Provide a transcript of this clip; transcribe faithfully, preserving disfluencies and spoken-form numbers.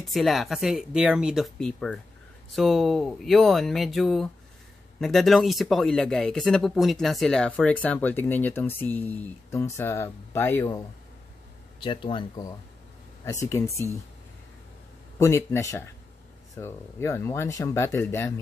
Sila kasi they are made of paper. So, yun, medyo nagdadalawang isip ako ilagay kasi napupunit lang sila. For example, tignan nyo tong si tong sa Bio Jet one ko. As you can see, punit na siya. So, yun, mukha na siyang battle damage.